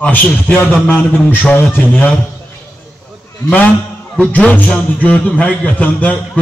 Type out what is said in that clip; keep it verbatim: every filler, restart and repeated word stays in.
Aşıq İxtiyar da məni bir müşayiət eləyər. Mən bu Göl kəndi gördüm, həqiqətən də.